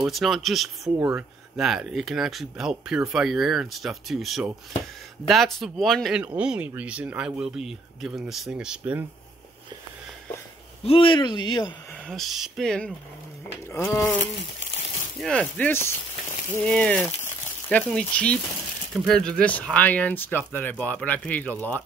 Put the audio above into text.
It's not just for that. It can actually help purify your air and stuff too. So that's the one and only reason I will be giving this thing a spin. Literally a spin. Yeah, this, yeah, definitely cheap compared to this high-end stuff that I bought, but I paid a lot.